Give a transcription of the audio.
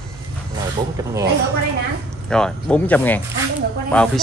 Này 400 ngàn. Rồi 400 ngàn. Bao phí.